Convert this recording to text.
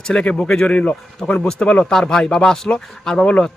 ছেলেকে বুকে জড়িয়ে নিল। তখন বুঝতে পারলো তার ভাই। বাবা আসলো আর বাবা বললো,